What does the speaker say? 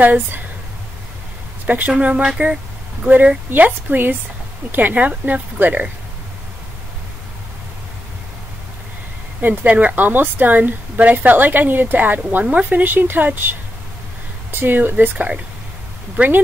Because Spectrum Marker, glitter, yes please. You can't have enough glitter. And then we're almost done, but I felt like I needed to add one more finishing touch to this card. Bring in